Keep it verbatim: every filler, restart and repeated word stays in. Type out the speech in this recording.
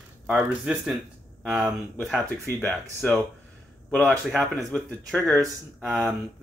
are resistant um, with haptic feedback. So what will actually happen is with the triggers, um,